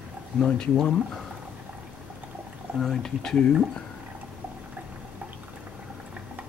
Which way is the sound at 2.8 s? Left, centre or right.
Centre.